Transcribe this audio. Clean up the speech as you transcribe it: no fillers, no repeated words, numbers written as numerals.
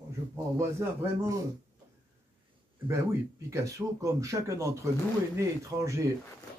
Je prends au hasard vraiment. Ben oui, Picasso, comme chacun d'entre nous, est né étranger.